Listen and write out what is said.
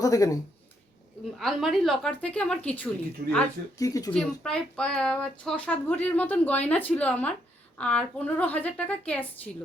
কোথা থেকে নেই? আলমারি লকার থেকে আমার কিছু নেই। আর কি কি চুরি হয়েছে? প্রায় 6-7 ভরির মতন গয়না ছিল আমার, আর 15,000 টাকা ক্যাশ ছিল।